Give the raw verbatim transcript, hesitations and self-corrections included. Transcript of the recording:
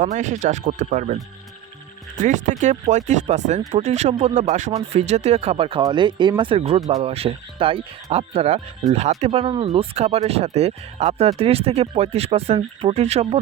অনায়াসে চাষ করতে পারবেন। ত্রিশ থেকে পঁয়ত্রিশ পার্সেন্ট প্রোটিন সম্পন্ন ভাসমান ফিড জাতীয় খাবার খাওয়ালে এই মাছের গ্রোথ ভালো আসে। তাই আপনারা হাতে বানানো লুজ খাবারের সাথে আপনারা ত্রিশ থেকে পঁয়ত্রিশ পার্সেন্ট প্রোটিন সম্পন্ন।